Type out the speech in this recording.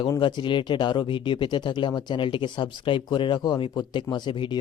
Dragon গাছ related আরও video পেতে থাকলে আমার চ্যানেলটিকে সাবস্ক্রাইব করে রাখো, আমি প্রত্যেক মাসে ভিডিও।